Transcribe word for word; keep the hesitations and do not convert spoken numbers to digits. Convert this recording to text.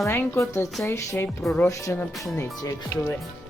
Маленько, та це ще й пророщена пшениця, якщо ви.